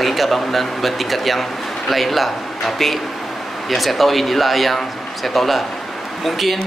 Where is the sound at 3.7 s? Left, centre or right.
Centre.